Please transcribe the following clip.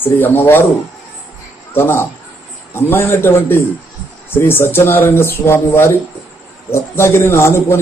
శ్రీ అమ్మవారు తన అమ్మైనటువంటి శ్రీ సత్యనారాయణ స్వామి వారి రత్నగిరిని ఆనుకొని.